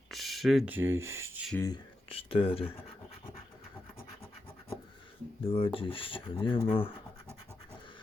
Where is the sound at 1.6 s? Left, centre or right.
Centre.